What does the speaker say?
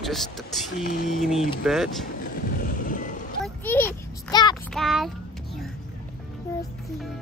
Just a teeny bit. Stop, Dad.